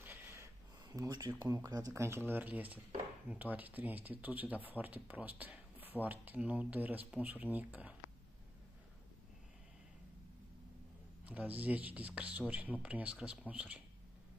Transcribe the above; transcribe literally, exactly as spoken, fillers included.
Nu știu cum lucrează cancelările astea în toate trei instituții, dar foarte prost. Foarte, nu dă răspunsuri nică. La zeci de scrisori nu primesc răspunsuri.